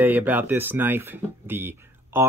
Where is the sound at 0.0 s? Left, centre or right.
Centre.